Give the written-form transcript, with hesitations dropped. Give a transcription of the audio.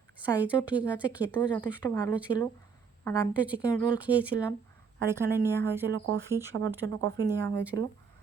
সাইজও ঠিক আছে, খেতেও যথেষ্ট ভালো ছিল। আর আমি তো চিকেন রোল খেয়েছিলাম। আর এখানে নেওয়া হয়েছিল কফি, সবার জন্য কফি নেওয়া হয়েছিল।